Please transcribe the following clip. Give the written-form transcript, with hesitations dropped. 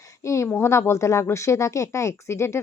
এই মোহনা বলতে লাগলো, সে নাকি একটা অ্যাক্সিডেন্টের।